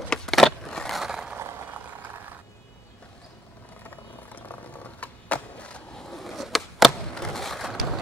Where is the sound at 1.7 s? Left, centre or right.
Right.